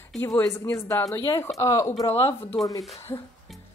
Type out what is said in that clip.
Его из гнезда, но я их убрала в домик.